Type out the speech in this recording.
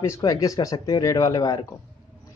इसको एडजस्ट कर सकते हो रेड वाले वायर को।